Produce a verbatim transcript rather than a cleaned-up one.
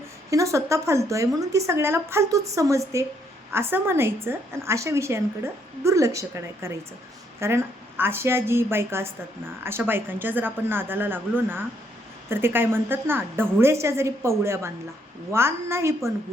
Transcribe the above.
हिनं स्वतः फालतू आहे म्हणून ती सगळ्याला फालतूच समजते असं म्हणायचं आणि अशा विषयांकडं दुर्लक्ष कराय करायचं. कारण अशा जी बायका असतात ना, अशा बायकांच्या जर आपण नादाला लागलो ना, तर ते काय म्हणतात ना, ढवळ्याच्या जरी पवळ्या बांधला वान नाही पण.